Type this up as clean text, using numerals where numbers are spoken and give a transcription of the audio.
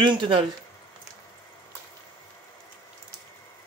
ルンってなる。